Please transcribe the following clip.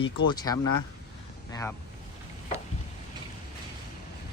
วีโก้แชมป์นะครับ